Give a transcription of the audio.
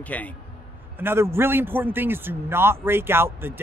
Kang. Another really important thing is do not rake out the